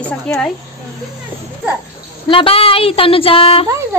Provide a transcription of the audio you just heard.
सक्यो है। ल बाई तनुजा।